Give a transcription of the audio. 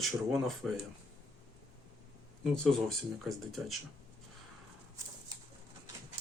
Червона фея. Ну, це зовсім якась дитяча.